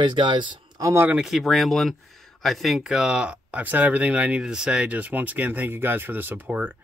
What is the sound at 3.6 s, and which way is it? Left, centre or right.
Speech, right.